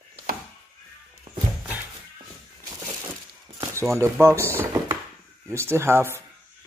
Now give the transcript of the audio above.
So on the box, you still have